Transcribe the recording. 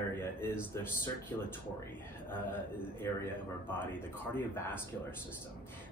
Area is the circulatory area of our body, the cardiovascular system.